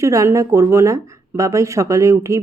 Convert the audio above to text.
কিছু রান্না করব না, বাবাই সকালে উঠেই।